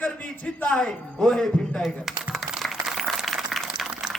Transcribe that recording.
भी जीतता है, वो है भीम टाइगर।